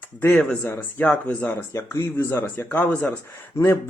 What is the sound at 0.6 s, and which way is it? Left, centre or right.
Speech, left.